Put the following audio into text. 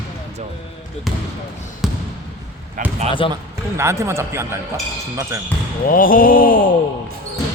인정. 나한테만 꼭 나한테만 잡기 한다니까. 존나 짜증. 오.